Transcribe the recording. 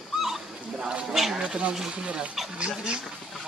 ទៅនៅគ្នា។